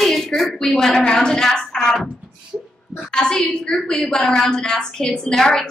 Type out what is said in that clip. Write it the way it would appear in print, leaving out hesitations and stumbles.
A youth group, we went around and asked Adam. As a youth group, we went around and asked kids in their.